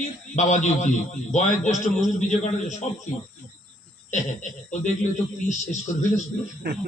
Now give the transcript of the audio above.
বাবাজিও পীর, বয়োজ্যেষ্ঠ মুরব্বী যে কটা সব পীর। ও দেখলে তো পীর শেষ করে ফেলেছিল।